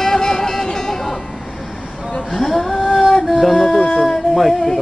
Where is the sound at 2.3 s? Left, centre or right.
Centre.